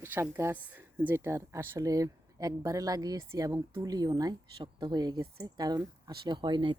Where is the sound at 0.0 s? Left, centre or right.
Centre.